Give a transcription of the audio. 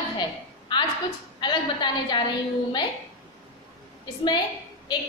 है। आज कुछ अलग बताने जा रही हूँ मैं। इसमें एक।